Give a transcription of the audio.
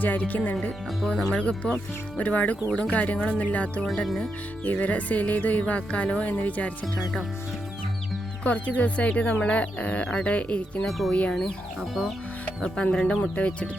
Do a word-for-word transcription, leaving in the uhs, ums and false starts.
വിചാരിക്കുന്നുണ്ട്. അപ്പോൾ നമ്മൾക്കിപ്പോൾ ഒരുപാട് കൂടും കാര്യങ്ങളൊന്നും ഇല്ലാത്തതുകൊണ്ട് തന്നെ ഇവരെ സെയിൽ ചെയ്ത് ഒഴിവാക്കാലോ എന്ന് വിചാരിച്ചിട്ടാട്ടോ. കുറച്ച് ദിവസമായിട്ട് നമ്മളെ അവിടെ ഇരിക്കുന്ന കോഴിയാണ്. അപ്പോൾ പന്ത്രണ്ട് മുട്ട വെച്ചിട്ട്.